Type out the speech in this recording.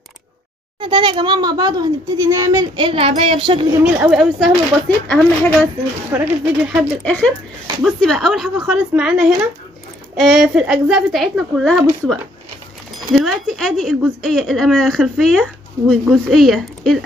تاني يا جماعة مع بعض، وهنبتدي نعمل العباية بشكل جميل قوي قوي، سهل وبسيط. اهم حاجة بس انك تتفرجي الفيديو لحد الآخر. بصي بقى، أول حاجة خالص معانا هنا في الاجزاء بتاعتنا كلها. بصوا بقى دلوقتي ادي الجزئية الخلفية والجزئيه.